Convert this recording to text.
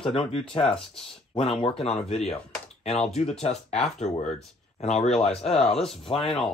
I don't do tests when I'm working on a video, and I'll do the test afterwards, and I'll realize, oh, this vinyl.